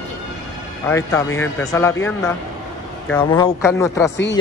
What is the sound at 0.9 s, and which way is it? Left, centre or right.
Speech, centre.